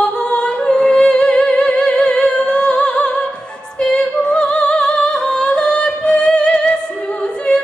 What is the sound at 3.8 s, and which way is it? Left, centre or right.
Music, centre.